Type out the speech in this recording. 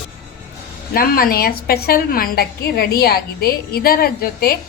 ನಮ್ಮ ಮನೆಯ ಸ್ಪೆಷಲ್ ಮಂಡಕ್ಕಿ ರೆಡಿಯಾಗಿದೆ. ಇದರ ಜೊತೆ.